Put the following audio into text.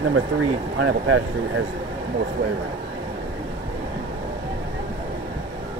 Number 3, pineapple passion fruit, has more flavor.